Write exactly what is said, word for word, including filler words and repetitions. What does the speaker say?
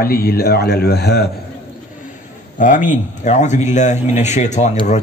Aliyyil a'lel vehhab. Amin. Euzu billahi mineşşeytanirracim.